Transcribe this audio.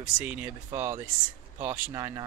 We've seen here before, this Porsche.